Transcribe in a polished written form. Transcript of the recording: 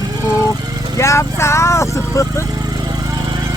ปูยามเช้า